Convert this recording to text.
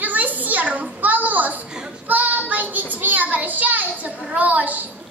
Серым в полоску. Папа с детьми обращается проще.